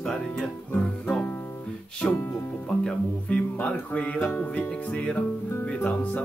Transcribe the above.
Sverige, hurra! Tjo och på Backamo, vi marschera och vi exera. Vi dansa.